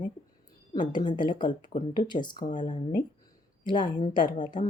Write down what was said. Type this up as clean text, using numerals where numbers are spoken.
మధ్య మధ్యలో కలుపుకుంటూ చేసుకోవాలండి. ఇలా అయిన తర్వాత.